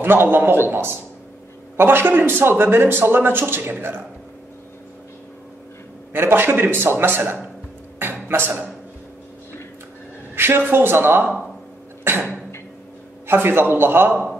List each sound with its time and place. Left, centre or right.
0.0 s speech: right
6.1 s speech: right
8.0 s a sound: right
10.3 s a sound: right
10.7 s speech: right
13.3 s speech: right